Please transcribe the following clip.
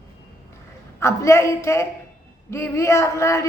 आपल्या इथे DVRला आणि.